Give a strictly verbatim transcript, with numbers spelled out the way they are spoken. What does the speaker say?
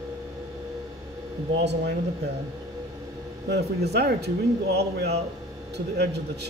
The ball's aligned with the pen. Then if we desire to, we can go all the way out to the edge of the